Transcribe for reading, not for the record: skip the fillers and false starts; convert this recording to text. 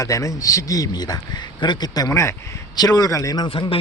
되는 시기입니다. 그렇기 때문에 7월 관리는 상당히